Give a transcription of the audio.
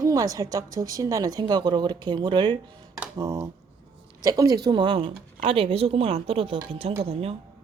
흙만 살짝 적신다는 생각으로 그렇게 물을 조금씩 주면 아래 배수구멍을 안 뚫어도 괜찮거든요.